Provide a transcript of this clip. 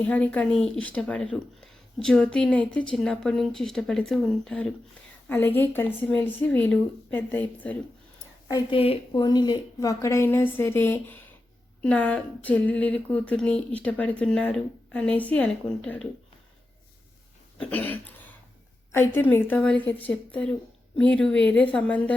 నిహారికని ఇష్టపడరు. జ్యోతిని అయితే చిన్నప్పటి నుంచి ఇష్టపడుతూ ఉంటారు. అలాగే కలిసిమెలిసి వీళ్ళు పెద్ద అయిపోతారు. అయితే పోనీలే, ఒక్కడైనా సరే నా చెల్లెలి కూతుర్ని ఇష్టపడుతున్నారు అనేసి అనుకుంటారు. అయితే మిగతా వాళ్ళకైతే చెప్తారు, మీరు వేరే సంబంధాలు.